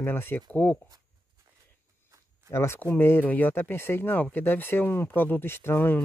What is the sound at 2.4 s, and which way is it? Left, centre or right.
Speech, left.